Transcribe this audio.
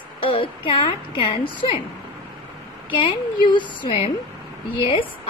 A cat can swim. Can you swim? Yes,